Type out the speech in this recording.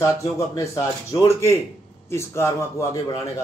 साथियों को अपने साथ जोड़ के इस कारवां को आगे बढ़ाने का।